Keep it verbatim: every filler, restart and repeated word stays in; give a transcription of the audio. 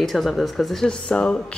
Details of this because this is so